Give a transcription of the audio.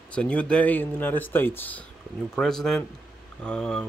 It's a new day in the United States. A new president.